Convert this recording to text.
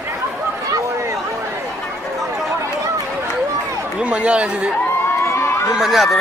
ꯌꯨꯝ ꯍꯟ ꯌꯥꯔꯦ ꯁꯤꯗꯤ꯫ ꯌꯨꯝ ꯍꯟ ꯌꯥꯗꯣꯔꯦ꯫